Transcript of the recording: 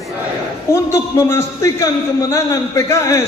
Untuk memastikan kemenangan PKS.